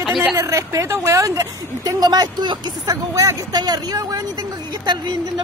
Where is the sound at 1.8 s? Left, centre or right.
Right.